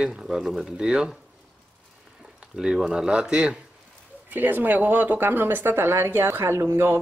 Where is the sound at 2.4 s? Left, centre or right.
Centre.